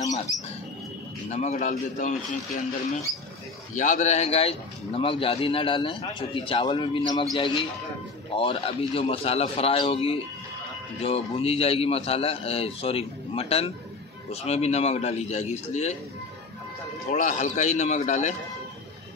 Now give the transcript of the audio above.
नमक डाल देता हूँ इसमें के अंदर में। याद रहे गाइस, नमक ज़्यादा ना डालें क्योंकि चावल में भी नमक जाएगी और अभी जो मसाला फ्राई होगी, जो भुनी जाएगी मसाला सॉरी मटन, उसमें भी नमक डाली जाएगी, इसलिए थोड़ा हल्का ही नमक डालें।